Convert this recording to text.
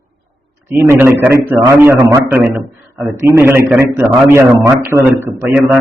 தீமைகளை கரைத்து ஆவியாக மாற்ற வேண்டும். அது தீமைகளை கரைத்து ஆவியாக மாற்றுவதற்கு பெயர்தான்.